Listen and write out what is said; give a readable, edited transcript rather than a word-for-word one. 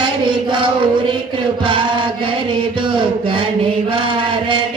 கௌரி கிருபாகரி துர்க நிவாரணி.